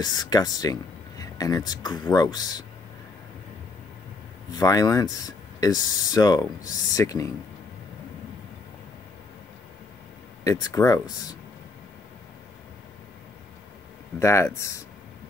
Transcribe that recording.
Disgusting, and it's gross. Violence is so sickening. It's gross. That's